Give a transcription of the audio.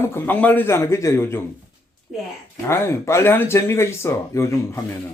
금방 마르잖아, 그죠, 요즘? 네. 아유, 빨래하는 재미가 있어, 요즘 하면은.